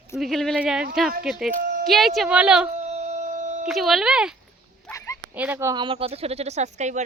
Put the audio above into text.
বিকেলবেলা যায় ডাব খেতে। কি হয়েছে বলো, কিছু বলবে? এই দেখো আমার কত ছোট ছোট সাবস্ক্রাইবার।